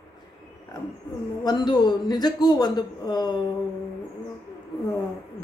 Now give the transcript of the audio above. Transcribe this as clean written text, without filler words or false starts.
ಒಂದು ನಿಜಕ್ಕೂ ಒಂದು.